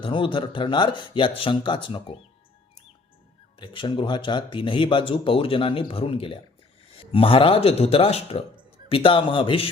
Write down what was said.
धनुर्धर ठरणार यात शंकाच नको. प्रेक्षणगृहाच्या तीनही बाजू पौरजनांनी भरून गेल्या. महाराज धृतराष्ट्र, पितामह भीष्म.